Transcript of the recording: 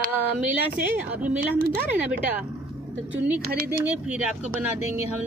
मेला से। अभी मेला हम लोग जा रहे हैं ना बेटा, तो चुन्नी खरीदेंगे फिर आपको बना देंगे हम।